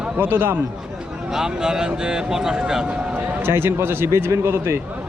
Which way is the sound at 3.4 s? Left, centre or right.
Right.